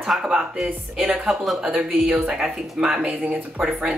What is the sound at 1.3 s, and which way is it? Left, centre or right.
Speech, centre.